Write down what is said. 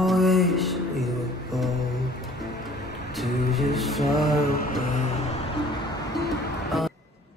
Wish we were bold to just fly away.